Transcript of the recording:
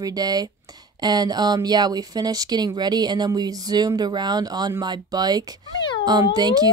Every day. And yeah, we finished getting ready and then we zoomed around on my bike. Thank you.